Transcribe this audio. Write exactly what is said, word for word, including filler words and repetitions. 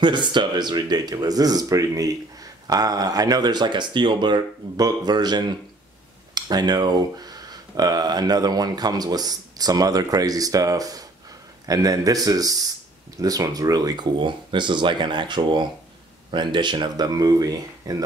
This stuff is ridiculous. This is pretty neat. Uh, I know there's like a steelbook book version. I know uh, another one comes with some other crazy stuff. And then this is, this one's really cool. This is like an actual rendition of the movie in the